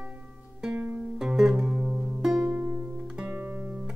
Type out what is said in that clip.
(no speech)